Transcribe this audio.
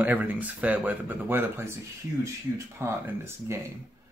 Everything's fair weather, but the weather plays a huge, huge part in this game.